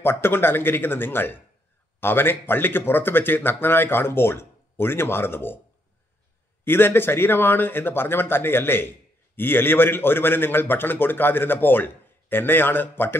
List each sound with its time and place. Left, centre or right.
0.0 s speech: left
6.6 s a man's voice: left